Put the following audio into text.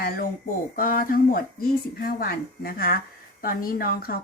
ลงปลูกก็ทั้งหมด 25 วันนะคะ ตอนนี้น้องเขา